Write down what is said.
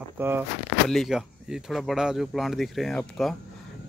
आपका बल्ली का। ये थोड़ा बड़ा जो प्लांट दिख रहे हैं आपका।